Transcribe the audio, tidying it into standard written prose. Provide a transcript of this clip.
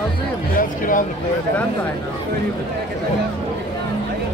Biraz kilo aldık. Ben de aynı.